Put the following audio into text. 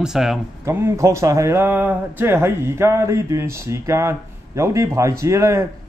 上。咁確實係啦，即係喺而家呢段時間，有啲牌子呢。